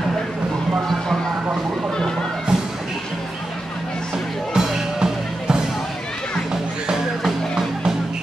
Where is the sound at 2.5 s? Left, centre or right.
Centre.